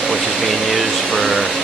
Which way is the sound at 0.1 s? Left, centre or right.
Centre.